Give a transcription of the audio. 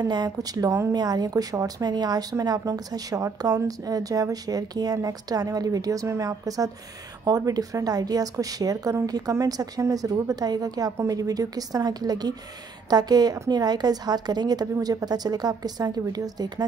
है, कुछ लॉन्ग में आ रही हैं, कुछ शॉर्ट्स में आ रही हैं। आज तो मैंने आप लोगों के साथ शॉर्ट गाउन जो है वो शेयर किए हैं। नेक्स्ट आने वाली वीडियोस में मैं आपके साथ और भी डिफरेंट आइडियाज़ को शेयर करूँगी। कमेंट सेक्शन में ज़रूर बताइएगा कि आपको मेरी वीडियो किस तरह की लगी, ताकि अपनी राय का इजहार करेंगे तभी मुझे पता चलेगा आप किस तरह की वीडियोस देखना।